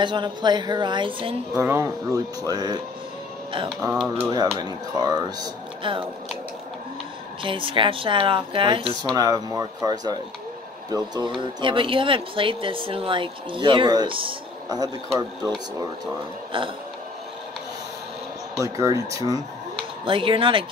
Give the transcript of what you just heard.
Guys want to play Horizon? But I don't really play it. Oh. I don't really have any cars. Oh. Okay, scratch that off, guys. Like this one, I have more cars that I built over time. Yeah, but you haven't played this in like years. Yeah, but I had the car built over time. Oh. Like already tuned. Like you're not a